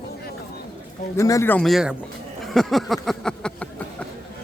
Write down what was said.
နည်းနည်းလေးတော့မရဲဘူး။